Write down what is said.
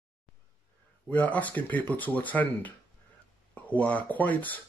We are asking people to attend who are quite